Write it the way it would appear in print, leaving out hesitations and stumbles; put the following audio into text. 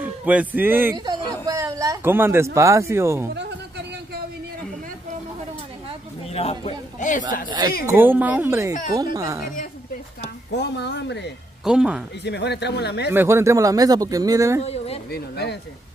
Pues sí. No se puede hablar. Coman despacio. Por eso no querían que yo viniera a comer, pero me fueron a dejar. Porque mira, pues, esa sí. Coma, hombre, coma. Coma, hombre. Coma. Y si mejor entramos a la mesa. Mejor entremos a la mesa porque mire, ve. Espérense.